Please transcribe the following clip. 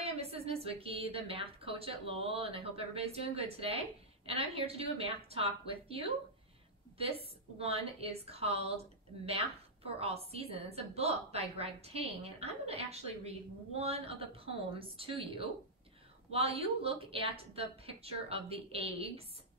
I'm Mrs. Mizwicki, the math coach at Lowell, and I hope everybody's doing good today. And I'm here to do a math talk with you. This one is called Math for All Seasons, a book by Greg Tang, and I'm going to actually read one of the poems to you while you look at the picture of the eggs.